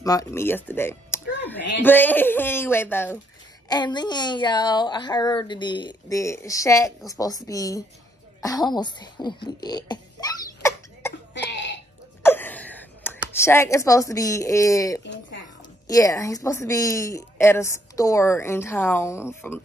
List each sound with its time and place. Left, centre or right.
0.0 s speech: centre
10.6 s cough: centre
11.3 s cough: left
12.2 s a sound: centre
15.9 s speech: centre